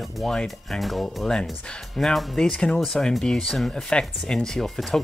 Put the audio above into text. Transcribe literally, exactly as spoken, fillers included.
Wide angle lens. Now, these can also imbue some effects into your photography.